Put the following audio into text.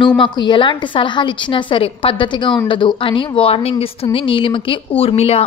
నువ్వు మాకు ఎలాంటి సలహాలు ఇచ్చినా సరే పద్ధతిగా ఉండదు అని వార్నింగ్ ఇస్తుంది నీలిమకి ఊర్మిళ.